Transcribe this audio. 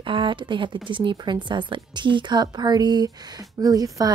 At. They had the Disney Princess like teacup party, really fun.